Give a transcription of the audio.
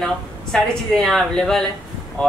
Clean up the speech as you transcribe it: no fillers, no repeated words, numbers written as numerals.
हो, सारी चीज़ें यहाँ अवेलेबल है। और।